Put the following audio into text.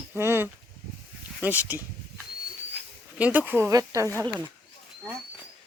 মিষ্টি কিন্তু খুব একটা ভালো না। হ্যাঁ।